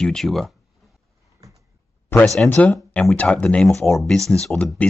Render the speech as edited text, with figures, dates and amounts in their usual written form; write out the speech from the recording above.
YouTuber. Press enter and we type the name of our business or the